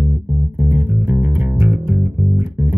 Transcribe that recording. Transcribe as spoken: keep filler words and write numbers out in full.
(no speech)